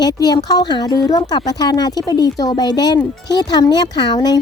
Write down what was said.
เตรียมเข้าหารือร่วมกับประธานาธิบดีโจไบเดนที่ทำเนียบขาวใน